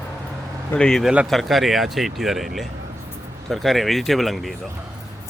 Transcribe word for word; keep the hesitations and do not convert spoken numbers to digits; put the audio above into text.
ನೋಡಿ, ಇದೆಲ್ಲ ತರಕಾರಿ ಆಚೆ ಇಟ್ಟಿದ್ದಾರೆ ಇಲ್ಲಿ. ತರಕಾರಿ, ವೆಜಿಟೇಬಲ್ ಅಂಗಡಿ ಇದು.